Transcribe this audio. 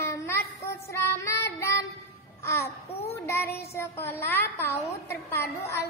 Muhammad Kus Ramadan. Aku dari sekolah PAUD Terpadu.